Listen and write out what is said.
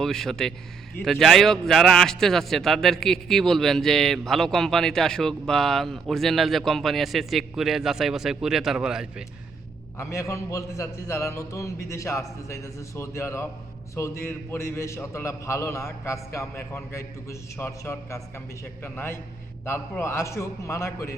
ভবিষ্যতে। তো যাই হোক, যারা আসতে চাচ্ছে তাদেরকে কি বলবেন যে ভালো কোম্পানিতে আসুক বা অরিজিনাল যে কোম্পানি আছে চেক করে যাচাই বাছাই করে তারপর আসবে? আমি এখন বলতে চাচ্ছি, যারা নতুন বিদেশে আসতে চাইতেছে সৌদি আরব, সৌদির পরিবেশ অতটা ভালো না, কাজকাম এখনকার একটু শর্ট শর্ট, কাজকাম বেশি একটা নাই। তারপর আসুক, মানা করি।